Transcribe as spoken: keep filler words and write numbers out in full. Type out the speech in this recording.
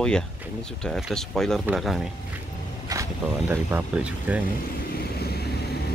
Oh ya, ini sudah ada spoiler belakang nih. Ini bawaan dari pabrik juga ini.